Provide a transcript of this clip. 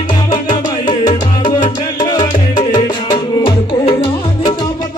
జ్ఞాపకమయ్యే మా గుండెల్లో నిండినావు. మరపురాని.